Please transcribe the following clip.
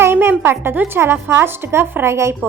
Time ఏం పట్టదు, చాలా ఫాస్ట్గా ఫ్రై అయిపోతుంది.